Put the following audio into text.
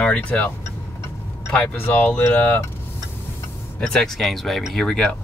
Already tell. Pipe is all lit up. It's X Games, baby. Here we go.